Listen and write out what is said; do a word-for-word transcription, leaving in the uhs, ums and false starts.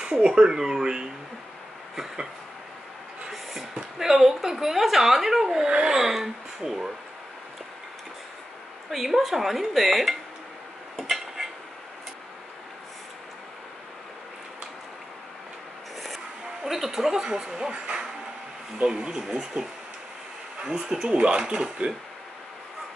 Poor 누리. 내가 먹던 그 맛이 아니라고. Poor. 아, 이 맛이 아닌데? 우리 또 들어가서 먹은 거야? 나 여기도 모스코 모스코 저거 왜 안 뜯었대?